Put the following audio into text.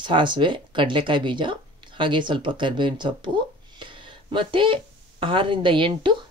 ಸಾಸಿವೆ, ಕಡಲೆಕಾಯಿ ಬೀಜ, ಹಾಗೆ ಸ್ವಲ್ಪ ಕರಿಬೇವಿನ ಸೊಪ್ಪು ಮತ್ತು 6ರಿಂದ 8.